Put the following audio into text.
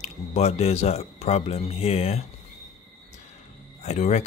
But there's a problem here. I don't